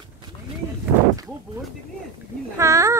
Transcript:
नहीं, वो बोर्ड दिख रही है सीधी लाइन। हाँ।